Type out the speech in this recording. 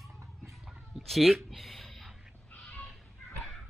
Chi.